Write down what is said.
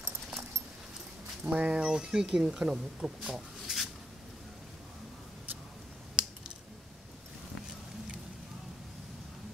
แมวที่กินขนมกรุบกรอบ